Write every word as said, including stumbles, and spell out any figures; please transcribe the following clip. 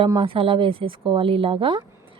మసాలా వేసేసుకోవాలి ఇలాగా.